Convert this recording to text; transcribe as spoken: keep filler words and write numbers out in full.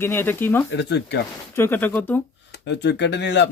এটা কি মাছ? এটা চৈকা। চৈকাটা কত? চৈকাটা নিলে।